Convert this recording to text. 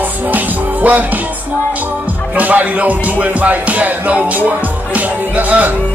What? Nobody don't do it like that no more. Nuh-uh.